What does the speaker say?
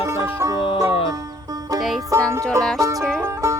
তো ইসলাম চলে আসছে।